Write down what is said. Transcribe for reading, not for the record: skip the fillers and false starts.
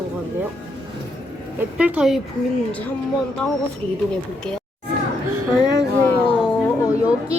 것 같네요. 에펠탑이 보이는지 한번 딴 곳으로 이동해 볼게요. 안녕하세요. 여기.